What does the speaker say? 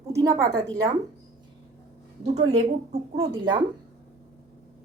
পুদিনা পাতা দিলাম, দুটো লেবুর টুকরো দিলাম।